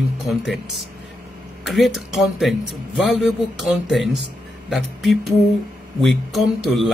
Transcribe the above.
Content. Create content, valuable contents that people will come to.